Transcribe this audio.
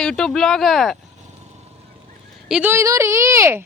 YouTube blog ಇದು ರೀ.